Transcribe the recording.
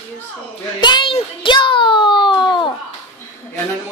Thank you!